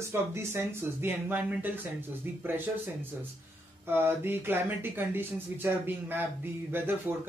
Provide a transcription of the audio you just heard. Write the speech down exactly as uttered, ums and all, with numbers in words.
Of the sensors, the environmental sensors, the pressure sensors, uh, the climatic conditions which are being mapped, the weather forecast.